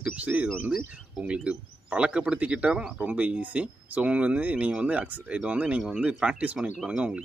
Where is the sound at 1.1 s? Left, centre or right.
Right.